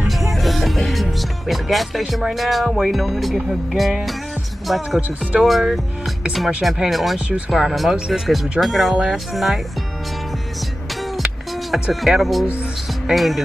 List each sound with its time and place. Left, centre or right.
0.3 s music: centre
1.5 s speech: centre
7.2 s speech: right
7.5 s speech: centre
11.7 s speech: centre